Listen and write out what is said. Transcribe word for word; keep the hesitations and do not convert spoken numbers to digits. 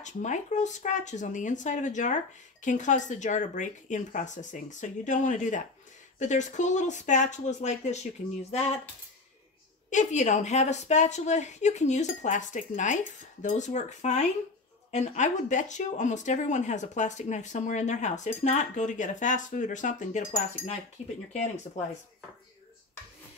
Micro scratches on the inside of a jar can cause the jar to break in processing, so you don't want to do that. But there's cool little spatulas like this. You can use that. If you don't have a spatula, you can use a plastic knife. Those work fine. And I would bet you almost everyone has a plastic knife somewhere in their house. If not, go to get a fast food or something, get a plastic knife, keep it in your canning supplies.